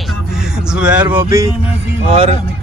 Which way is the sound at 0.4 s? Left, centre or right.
Centre.